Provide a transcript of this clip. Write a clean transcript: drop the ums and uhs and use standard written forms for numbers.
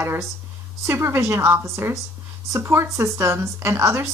Supervision officers, support systems, and other